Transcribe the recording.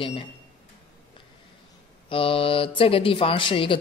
界面。这个地方是一个。